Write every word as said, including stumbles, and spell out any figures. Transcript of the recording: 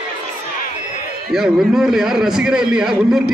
ஏன் உள்ளூர்ல யாரும் ரசிகரே இல்லையா? உள்ளூர்.